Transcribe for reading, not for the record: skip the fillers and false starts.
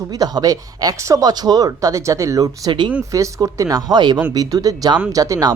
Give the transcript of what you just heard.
সুবিধা হবে। 100 বছর তাদের যাতে load shedding face করতে না হয় এবং বিদ্যুতের জাম যাতে না।